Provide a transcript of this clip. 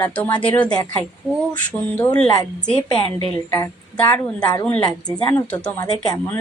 তোমাদেরও দেখাই, খুব সুন্দর লাগছে প্যান্ডেলটা, দারুণ দারুণ লাগছে জানো তো। তোমাদের কেমন?